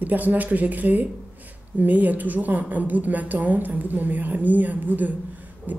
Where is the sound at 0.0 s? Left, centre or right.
Right.